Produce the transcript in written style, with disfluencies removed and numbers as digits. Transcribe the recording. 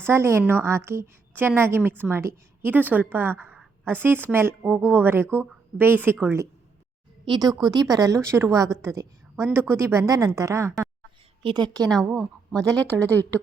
ಮಸಾಲೆಯನ್ನು ಹಾಕಿ ಚೆನ್ನಾಗಿ ಮಿಕ್ಸ್ ಮಾಡಿ. ಇದು ಸ್ವಲ್ಪ ಹಸಿ ಸ್ಮೆಲ್ ಹೋಗುವವರೆಗೂ ಬೇಯಿಸಿಕೊಳ್ಳಿ. ಇದು ಕುದಿ ಬರಲು ಶುರುವಾಗುತ್ತದೆ. ಒಂದು ಕುದಿ ಬಂದ ನಂತರ ಇದಕ್ಕೆ ನಾವು ಮೊದಲೇ ತೊಳೆದು ಇಟ್ಟು.